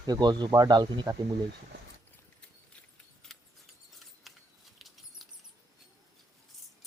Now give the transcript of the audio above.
সেই গছজোপাৰ ডালখিনি কাটিম বুলি ভাবিছোঁ।